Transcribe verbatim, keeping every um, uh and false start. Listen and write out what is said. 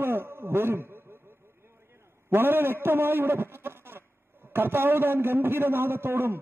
വരും. വളരെ വ്യക്തമായി ഇവിടെ കർത്താവ് താൻ ഗംഭീരനാദത്തോടും.